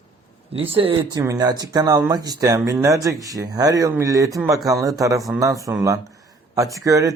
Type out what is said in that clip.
Lise eğitimini açıktan almak isteyen binlerce kişi her yıl Milli Eğitim Bakanlığı tarafından sunulan açık öğretim.